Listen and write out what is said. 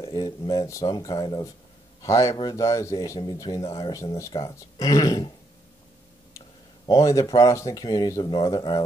It meant some kind of hybridization between the Irish and the Scots. Only the Protestant communities of Northern Ireland.